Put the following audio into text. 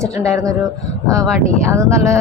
വെച്ചിട്ടുണ്ടായിരുന്നൊരു വടി. അത് നല്ല.